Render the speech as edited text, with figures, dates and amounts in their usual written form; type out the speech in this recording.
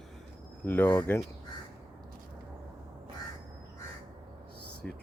Logan.